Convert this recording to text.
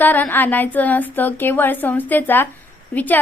आणायचं नसतं, केवळ संस्थेचा विचार.